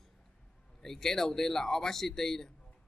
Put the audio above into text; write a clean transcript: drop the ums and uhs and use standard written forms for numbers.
Thì cái đầu tiên là opacity này.